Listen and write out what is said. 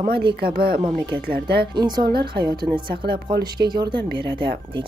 Somali kabi mamlakatlarda insonlar hayotini saqlab qolishga yordam beradi.